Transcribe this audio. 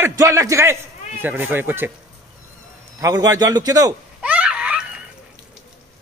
জল লাগছে গায়ে, করছে ঠাকুর ঘরে জল ঢুকছে তো।